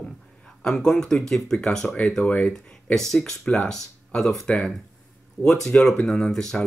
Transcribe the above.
I'm going to give Pikasso 808 a 6+ out of 10. What's your opinion on this album?